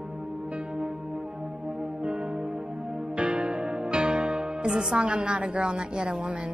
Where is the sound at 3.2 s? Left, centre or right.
Right.